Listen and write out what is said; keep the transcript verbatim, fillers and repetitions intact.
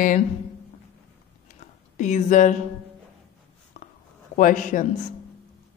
Teaser questions.